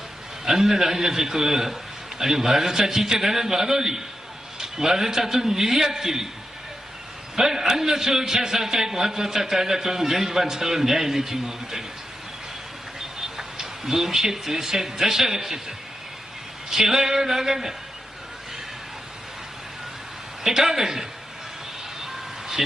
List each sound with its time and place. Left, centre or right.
0.4 s a man's voice: centre
7.3 s a man's voice: centre
13.3 s speech: centre
16.6 s a man's voice: centre
20.4 s a man's voice: centre
22.0 s vehicle: centre